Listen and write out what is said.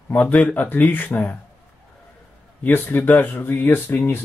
Модель отличная. Если